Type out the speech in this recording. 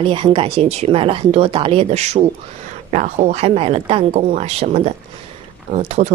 猎很感兴趣，买了很多打猎的书，然后还买了弹弓啊什么的，偷偷。